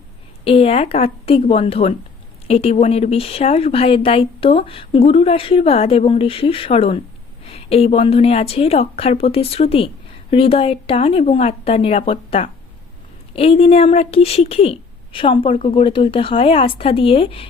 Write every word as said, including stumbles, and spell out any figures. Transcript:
এ এক আত্মিক বন্ধন। এটি বোনের বিশ্বাস, ভাইয়ের দায়িত্ব, গুরুর আশীর্বাদ এবং ঋষির স্মরণ। এই বন্ধনে আছে রক্ষার প্রতিশ্রুতি, হৃদয়ের টান এবং আত্মার নিরাপত্তা। এই দিনে আমরা কি শিখি? সম্পর্ক গড়ে তুলতে হয় আস্থা দিয়ে।